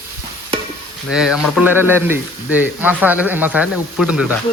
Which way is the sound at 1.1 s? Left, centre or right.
Centre.